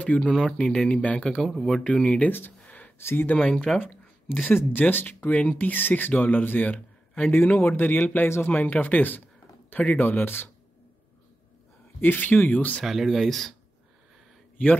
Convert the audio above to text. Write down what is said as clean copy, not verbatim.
You do not need any bank account. What you need is, see the Minecraft. This is just $26 here. And do you know what the real price of Minecraft is? $30. If you use Salad, guys, your